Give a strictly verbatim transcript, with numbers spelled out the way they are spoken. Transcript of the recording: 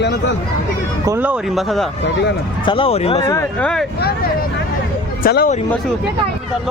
कोणला वरीम बसाचा? चला वरीम बसू, चला वरीम बसू. चाललो.